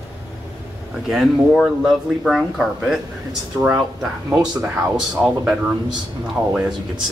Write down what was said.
Again, more lovely brown carpet. It's throughout most of the house, all the bedrooms and the hallway, as you can see.